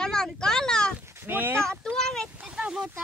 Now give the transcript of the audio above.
Tämä on kala, Niin. Mutta tuomittu, mutta.